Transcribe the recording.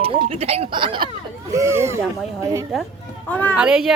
জামাই হয় এটা। আর এই যে।